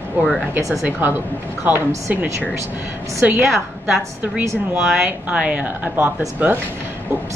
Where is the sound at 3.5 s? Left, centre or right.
Centre.